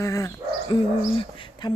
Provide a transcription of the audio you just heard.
ทำ